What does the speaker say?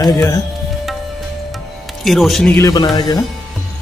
गया है, ये रोशनी के लिए बनाया गया है।